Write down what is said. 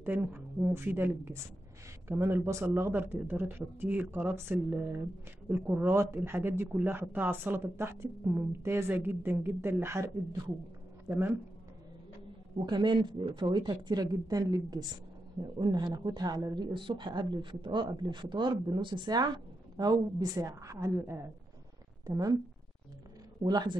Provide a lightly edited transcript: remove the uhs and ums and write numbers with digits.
ومفيدة للجسم. كمان البصل الأخضر تقدري تحطيه، الكرفس، الكرات، الحاجات دي كلها حطها على السلطة بتاعتك، ممتازة جدا جدا لحرق الدهون. تمام. وكمان فوائدها كتيرة جدا للجسم. قلنا هناخدها على الريق الصبح قبل الفطار بنص ساعة أو بساعة على الأقل. تمام. ولاحظ.